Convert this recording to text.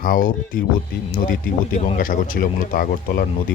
হাওর তীরবর্তী নদী তীরবর্তী গঙ্গাসাগর ছিল মূলত আগরতলার নদী।